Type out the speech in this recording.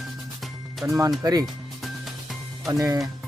સન્માન કરી અને.